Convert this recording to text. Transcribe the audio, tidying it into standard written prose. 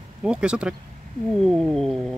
Oke, strike. Wow.